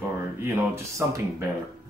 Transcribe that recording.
Or, you know, just something better.